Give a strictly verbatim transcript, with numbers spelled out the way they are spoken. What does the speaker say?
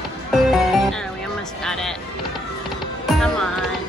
Oh, we almost got it. Come on.